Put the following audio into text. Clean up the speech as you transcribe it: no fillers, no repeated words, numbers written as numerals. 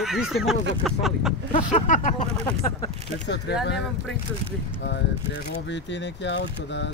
Vi ste malo zakasali. Koga bi nisam? Ja nemam pritužbi. Trebalo bi i ti neki auto da.